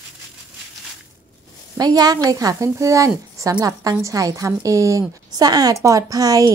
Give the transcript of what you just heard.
ไม่ยากเลยค่ะเพื่อนๆสำหรับตังไฉ่ทำเอง สะอาดปลอดภัย